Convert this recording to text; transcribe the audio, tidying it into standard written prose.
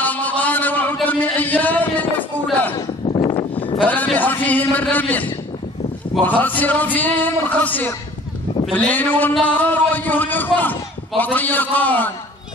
رمضان وعد من أيام المفقودة، فربح فيه من ربح وخسر فيه من خسر. في الليل والنهار أيها الإخوة مطيتان.